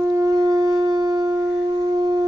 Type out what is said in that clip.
(no speech)